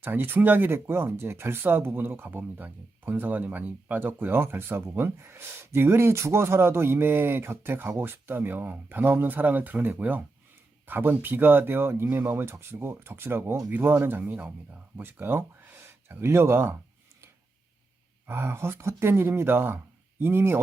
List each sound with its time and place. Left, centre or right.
0.0 s speech: right
18.3 s speech: right